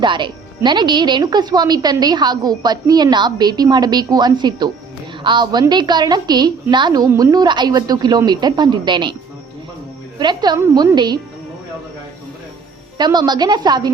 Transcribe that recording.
ನನಗೆ ರೇಣುಕಸ್ವಾಮಿ ತಂದೆ ಹಾಗೂ ಪತ್ನಿಯನ್ನ ಭೇಟಿ ಮಾಡಬೇಕು ಅನ್ಸಿತ್ತು. ಆ ಒಂದೇ ಕಾರಣಕ್ಕೆ ನಾನು 350 ಕಿಲೋಮೀಟರ್ ಬಂದಿದ್ದೇನೆ. ಪ್ರಥಮ್ ಮುಂದೆ ತಮ್ಮ ಮಗನ ಸಾವಿನ.